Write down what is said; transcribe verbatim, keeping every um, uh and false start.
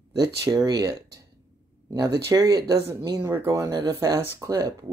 The Chariot. Now, the Chariot doesn't mean we're going at a fast clip.